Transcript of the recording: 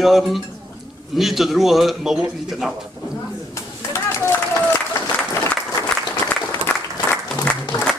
Jaren niet te droog, maar ook niet te nat.